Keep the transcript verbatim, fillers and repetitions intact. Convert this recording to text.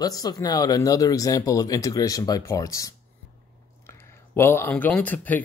Let's look now at another example of integration by parts. Well, I'm going to pick